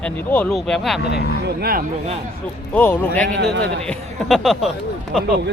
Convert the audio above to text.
อันนี้โอ้ลูกแบบงามตัวนี้ ลูกงามลูกงาม ลูกโอ้ลูกแดงนี่ครึ่งเลยตัวนี้ ของลูก.